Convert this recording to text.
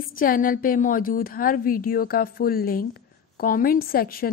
इस चैनल पे मौजूद हर वीडियो का full link comment section.